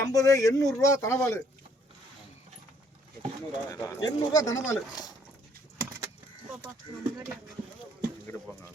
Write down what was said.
50 800 ரூபா தனபாலு. 800 ரூபா தனபாலு. இங்கிட்டு போங்க.